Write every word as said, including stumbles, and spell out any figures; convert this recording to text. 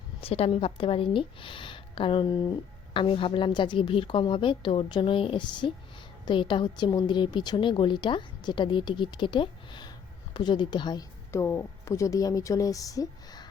সেটা আমি ভাবতে পারিনি, কারণ আমি ভাবলাম যে আজকে ভিড় কম হবে, তো ওর জন্যই এসেছি। তো এটা হচ্ছে মন্দিরের পিছনে গলিটা, যেটা দিয়ে টিকিট কেটে পুজো দিতে হয়। তো পুজো দিয়ে আমি চলে এসেছি।